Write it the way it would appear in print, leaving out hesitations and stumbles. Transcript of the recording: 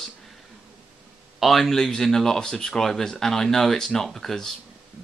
I'm losing a lot of subscribers, and I know it's not because